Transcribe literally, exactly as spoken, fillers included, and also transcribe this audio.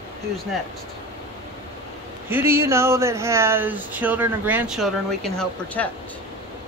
Who's next? Who do you know that has children or grandchildren we can help protect?